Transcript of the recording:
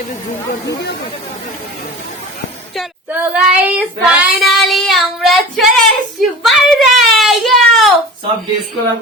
তো guys, finally আমরা চলে এসেছি বাড়িতে। সব ড্রেস।